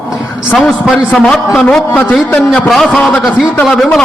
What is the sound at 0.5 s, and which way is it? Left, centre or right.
Speech, centre.